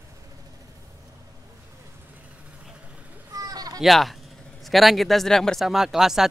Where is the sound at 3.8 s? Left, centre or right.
Centre.